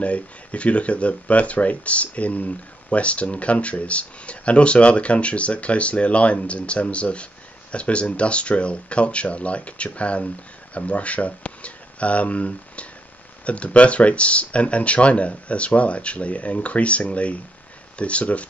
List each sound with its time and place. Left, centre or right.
0.0 s speech: left